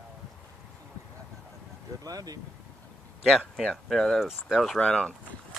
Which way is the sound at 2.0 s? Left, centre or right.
Right.